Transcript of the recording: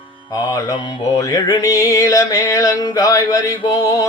ஆலம்போல் எழுநீல மேலங்காய் வரிகோ.